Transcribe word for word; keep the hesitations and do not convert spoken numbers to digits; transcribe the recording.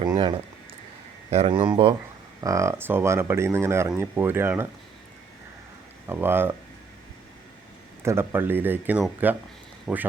ഇറങ്ങുകയാണ്. ഇറങ്ങുമ്പോൾ ആ സോപാനപ്പടിയിൽ നിന്ന് ഇങ്ങനെ ഇറങ്ങി പോരുകയാണ്. അപ്പോൾ ആ തിടപ്പള്ളിയിലേക്ക് നോക്കുക. ഉഷ.